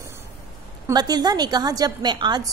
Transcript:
मतिल्दा ने कहा, जब मैं आज